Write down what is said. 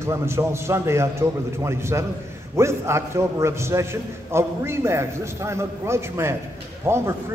Clements Hall, Sunday, October the 27th, with October Obsession, a rematch, this time a grudge match. Palmer.